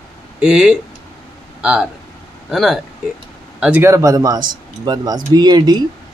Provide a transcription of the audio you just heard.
AR, है ना, अजगर बदमाश, बदमाश BAD।